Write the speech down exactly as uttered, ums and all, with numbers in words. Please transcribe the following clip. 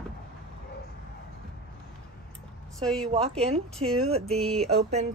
So you walk into the open